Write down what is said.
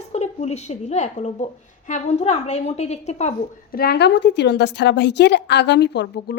করে পুলিশে দিল একলব্য। হ্যাঁ বন্ধুরা, আমরা এমনটাই দেখতে পাবো রাঙ্গামতি তীরন্দাজ ধারাবাহিকের আগামী পর্বগুলো।